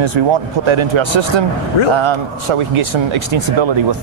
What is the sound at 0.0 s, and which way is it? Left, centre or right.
Speech, right.